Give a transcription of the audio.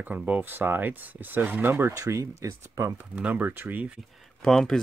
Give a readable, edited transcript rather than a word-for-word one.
On both sides. It says number 3. It's pump number 3. Pump is